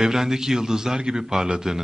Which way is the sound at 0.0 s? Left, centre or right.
Centre.